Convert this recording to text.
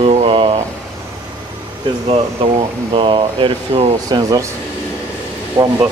Test the air fuel sensors from the